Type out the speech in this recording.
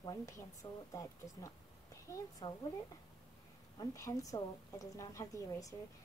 One pencil that does not, pencil, what it? One pencil that does not have the eraser.